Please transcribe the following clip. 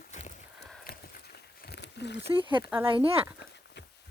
ดูสิเห็ดอะไรเนี่ย